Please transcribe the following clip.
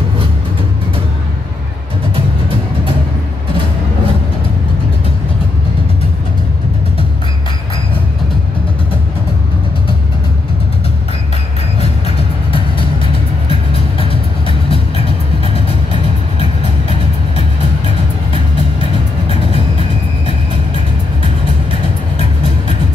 (no speech)